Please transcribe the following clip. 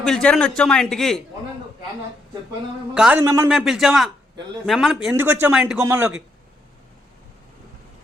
పిలిచారని వచ్చాం మా ఇంటికి. కాదు, మిమ్మల్ని మేము పిలిచామా? మిమ్మల్ని ఎందుకు వచ్చాం మా ఇంటి గుమ్మంలోకి?